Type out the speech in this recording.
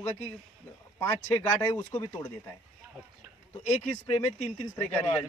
कि 5-6 गांठ है, उसको भी तोड़ देता है। तो एक ही स्प्रे में तीन तीन स्प्रे का रिजल्ट।